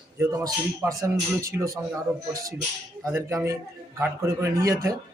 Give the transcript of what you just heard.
যেহেতু আমার সিভিক পার্সনগুলো ছিল সঙ্গে, আরও ফোর্স ছিল, তাদেরকে আমি গার্ড করে করে নিয়ে যেতে।